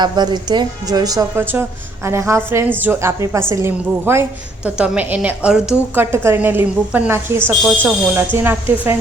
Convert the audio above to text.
બરાબર રીતે જોઈ શકો છો. અને હા ફ્રેન્ડ્સ, જો આપણી પાસે લીંબુ હોય તો તમે એને અડધું કટ કરીને લીંબુ પણ નાખી શકો છો. હું નથી નાખતી ફ્રેન્ડ્સ.